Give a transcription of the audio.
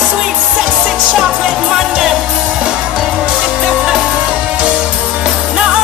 Sweet, sexy chocolate man them. Now.